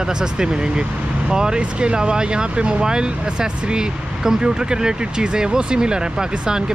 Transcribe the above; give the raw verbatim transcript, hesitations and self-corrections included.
ज़्यादा सस्ते मिलेंगे। और इसके अलावा यहाँ पे mobile accessory, computer के रिलेटेड चीज़ें वो सिमिलर हैं पाकिस्तान के।